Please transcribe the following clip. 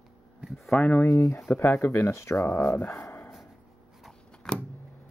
And finally, the pack of Innistrad.